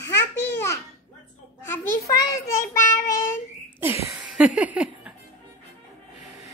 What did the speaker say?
Happy Father's Day, Baron.